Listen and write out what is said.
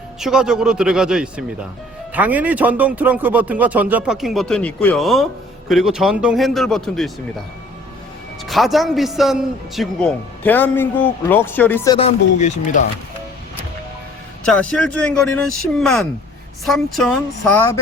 추가적으로 들어가져 있습니다. 당연히 전동 트렁크 버튼과 전자 파킹 버튼이 있고요. 그리고 전동 핸들 버튼도 있습니다. 가장 비싼 G90 대한민국 럭셔리 세단 보고 계십니다. 자, 실주행거리는 10만 3,400.